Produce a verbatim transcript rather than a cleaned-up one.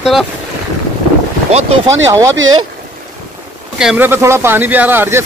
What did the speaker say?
तरफ बहुत तूफानी हवा भी है, कैमरे पे थोड़ा पानी भी आ रहा है, एडजस्ट।